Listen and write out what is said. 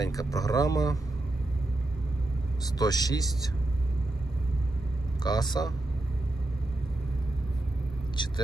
Програма 106, каса.